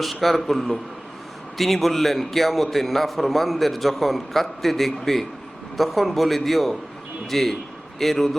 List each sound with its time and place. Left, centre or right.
0.0 s a man's voice: centre